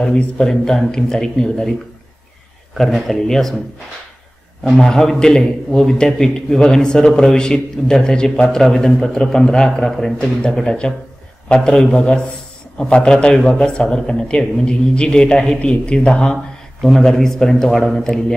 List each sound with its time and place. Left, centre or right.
0.0 s a man's voice: centre
2.8 s a man's voice: centre
4.7 s a man's voice: centre